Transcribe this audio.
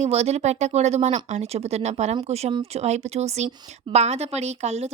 వదిలిపెట్టకూడదు మనం అని చెబుతున్న పరంకుశం వైపు చూసి బాధపడి కళ్ళు.